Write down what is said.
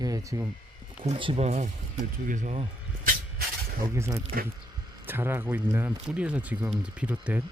예, 지금 곰치밥 이쪽에서 여기서 자라고 있는 뿌리에서 지금 이제 비롯된.